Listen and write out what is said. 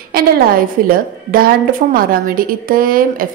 എന്റെ ലൈഫിൽ ഡാൻഡ്രഫ് മാറാൻ വേണ്ടി ഇത്രയും.